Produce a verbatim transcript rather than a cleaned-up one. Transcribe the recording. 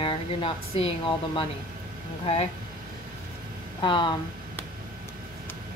You're not seeing all the money, okay? Um,